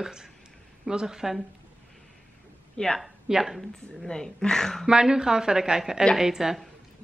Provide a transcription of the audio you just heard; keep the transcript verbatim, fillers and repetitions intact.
Ik was echt fan. Ja. Ja. Nee. Maar nu gaan we verder kijken en Ja. eten.